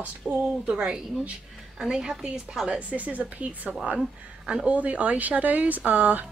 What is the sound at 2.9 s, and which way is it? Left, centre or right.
Speech, right.